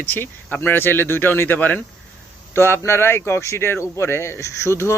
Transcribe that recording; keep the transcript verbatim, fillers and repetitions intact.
দিচ্ছি, আপনারা চাইলে দুইটাও নিতে পারেন। তো আপনারা এই ককশিটের উপরে শুধু।